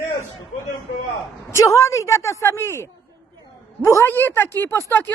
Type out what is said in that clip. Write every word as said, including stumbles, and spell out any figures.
Чого не йдете самі? Бугаї такі по сто.